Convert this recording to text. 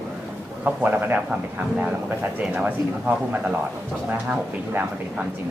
ครอบครัวเราก็ได้รับความเป็นธรรมแล้วแล้วมันก็ชัดเจนแล้วว่าสิ่งที่คุณพ่อพูดมาตลอดเมื่อ5-6 ปีที่แล้วมันเป็นความจริง